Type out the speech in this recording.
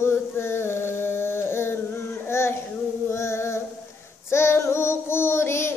غثاء أحوى. سنقرئك.